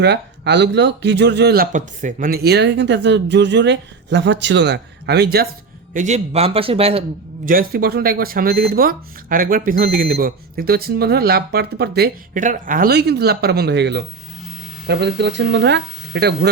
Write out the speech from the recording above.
আলোগুলো কি জোর জোরে লাফ পাচ্ছে, মানে এর আগে কিন্তু এত জোর জোরে লাফাচ্ছিল না। আমি জাস্ট এই যে বাম পাশের জয়স্টিক বাটনটা একবার সামনের দিকে দেবো আর একবার পেছনের দিকে দেবো। দেখতে পাচ্ছেন বন্ধুরা, লাফ পারতে পারতে এটার আলোই কিন্তু লাফ পারা বন্ধ হয়ে গেল। তারপর দেখতে পাচ্ছেন বন্ধুরা, এটা ঘোরা।